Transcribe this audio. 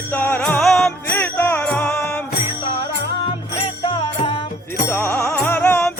Sitaram Sitaram Sitaram Sitaram. Sitaram.